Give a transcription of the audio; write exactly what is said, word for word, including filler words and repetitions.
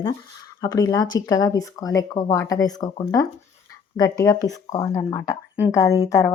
అప్పుడు ఇలా చిక్కగా పిసుకోవాలి, ఎక్కువ వాటర్ వేసుకోకుండా గట్టిగా పిసుకోవాలన్నమాట. ఇంకా అది తర్వాత.